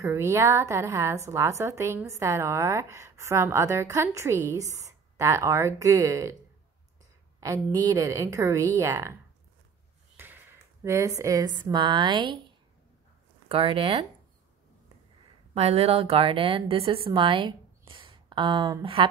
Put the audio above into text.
Korea that has lots of things that are from other countries that are good and needed in Korea. This is my garden, my little garden. This is my happy.